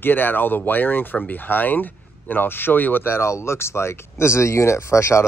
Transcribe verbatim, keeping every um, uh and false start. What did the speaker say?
Get at all the wiring from behind, and I'll show you what that all looks like. This is a unit fresh out of